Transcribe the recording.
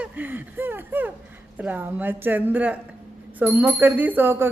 Ramachandra, సొమ్మొక్కరిది.